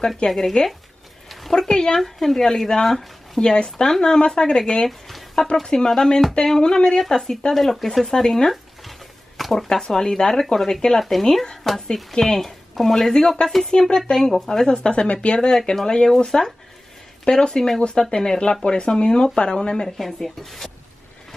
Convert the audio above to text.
Que agregué, porque ya en realidad ya están. Nada más agregué aproximadamente una media tacita de lo que es esa harina. Por casualidad recordé que la tenía, así que como les digo, casi siempre tengo. A veces hasta se me pierde de que no la llego a usar, pero sí me gusta tenerla por eso mismo, para una emergencia.